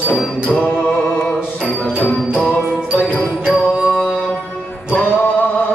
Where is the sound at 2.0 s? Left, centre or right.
Left.